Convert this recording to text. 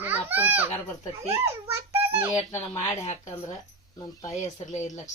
ನಿಮ್ಮ ಅಪ್ಪನ ಪಗಾರ ಬರ್ತೈತಿ, ನೀ ಎಟ್ ನನಗೆ ಮಾಡಿ ಹಾಕಂದ್ರೆ ನನ್ನ ತಾಯಿ ಹೆಸರ್ಲೆ 5 ಲಕ್ಷ.